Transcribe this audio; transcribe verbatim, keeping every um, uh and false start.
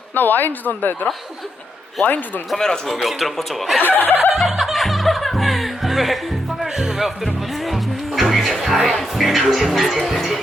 나 와인 주던데, 얘들아? 와인 주던데? 카메라 주고 여기 엎드려 뻗쳐봐. 왜? 카메라 주고 왜 엎드려 뻗쳐?